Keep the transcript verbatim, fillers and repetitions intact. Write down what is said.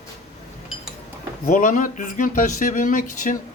Volanı düzgün taşıyabilmek için.